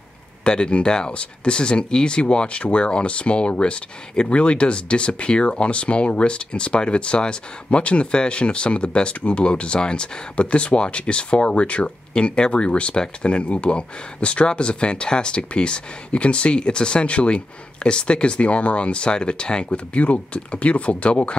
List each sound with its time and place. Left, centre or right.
0.4 s speech: left
12.1 s speech: left